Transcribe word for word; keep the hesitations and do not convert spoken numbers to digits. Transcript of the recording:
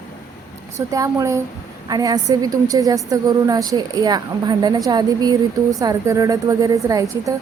So त्यामुळे आणि असे बी तुमचे जास्त करून असे या भांडणाच्या आधी बी रितू सारखं रडत वगैरेच राहायची, तर.